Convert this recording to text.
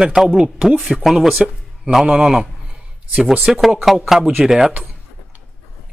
Conectar o Bluetooth quando você... Não, não, não, não. Se você colocar o cabo direto,